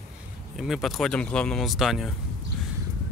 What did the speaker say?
И мы подходим к главному зданию.